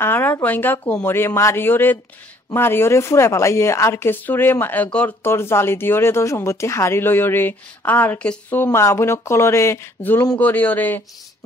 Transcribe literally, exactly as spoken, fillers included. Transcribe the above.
আর রোহিঙ্গা কোমরে মারিয়রে মারিয়রে ফুরাই পালাইয়ে, আর কেসুরে গড়তর জালি দিয়রে দর সম্পত্তি হারি লইয়রে, আর কেসু মা বোনকলরে জুলুম করিয়রে।